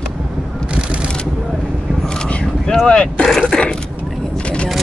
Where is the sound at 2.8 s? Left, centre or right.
Left.